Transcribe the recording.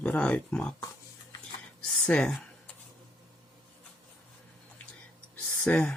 Збирають мак. Все. Все.